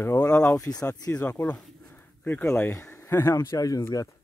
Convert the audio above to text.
Ăla o fi Sațizu acolo? Cred că ăla e. Am și ajuns, gata.